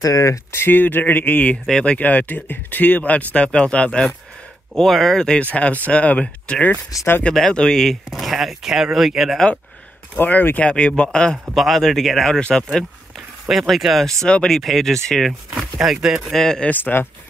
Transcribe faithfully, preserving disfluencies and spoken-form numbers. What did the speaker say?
They're too dirty. They have like uh, too much stuff built on them. Or they just have some dirt stuck in them that we can't, can't really get out. Or we can't be bo- uh, bothered to get out or something. We have like uh, so many pages here. Like this, this stuff.